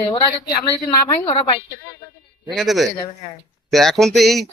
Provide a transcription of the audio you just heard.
ওরা যদি আমরা যদি না ভাঙি, ওরা বাইক ভেঙে দেবে। যাবে, হ্যাঁ। তো এখন তো এই।